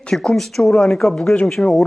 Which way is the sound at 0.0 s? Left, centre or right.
Centre.